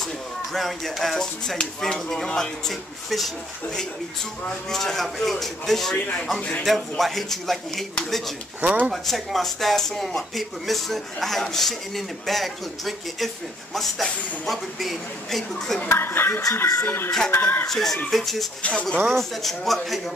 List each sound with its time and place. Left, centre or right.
0.5 s speech: centre
4.6 s speech: centre
8.6 s speech: right
8.9 s speech: centre
14.4 s speech: centre
15.9 s speech: left
17.6 s speech: centre
18.6 s speech: left
19.1 s speech: centre